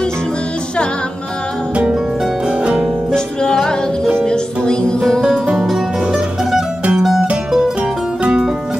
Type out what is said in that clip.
Me chama, misturado nos meus sonhos.